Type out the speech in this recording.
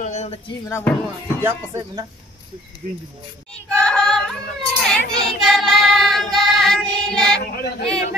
ᱪᱮᱫ ᱢᱮᱱᱟᱜ ᱵᱟᱹᱱᱩᱜᱼᱟ, ᱪᱮᱫ ᱯᱟᱥᱮᱡ ᱢᱮᱱᱟᱜ᱾